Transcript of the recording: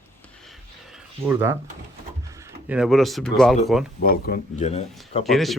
Buradan yine burası bir Burası da balkon. Balkon gene kapattık. Geniş.